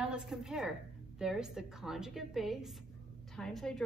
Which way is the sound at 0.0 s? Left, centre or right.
Centre.